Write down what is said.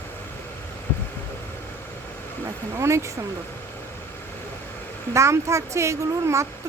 দেখেন অনেক সুন্দর। দাম থাকছে এগুলোর মাত্র।